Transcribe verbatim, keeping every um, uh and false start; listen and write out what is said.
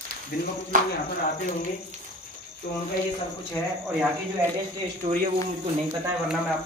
दिन में कुछ लोग यहाँ पर आते होंगे तो उनका ये सब कुछ है। और यहाँ की जो एड्रेस स्टोरी है वो मुझको नहीं पता है, वरना मैं आपको।